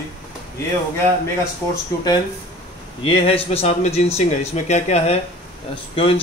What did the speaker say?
ये हो गया mega sports Q10। ये है, इसमें साथ में जिनसिंग है। इसमें क्या क्या है?